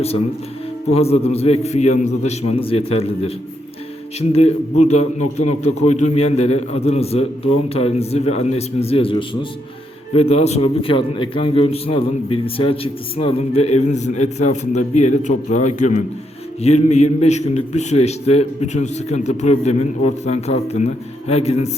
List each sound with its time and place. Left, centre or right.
0.9 s a man's voice: left